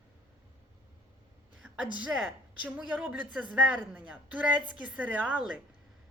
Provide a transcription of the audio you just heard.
Адже чому я роблю це звернення? Турецькі серіали.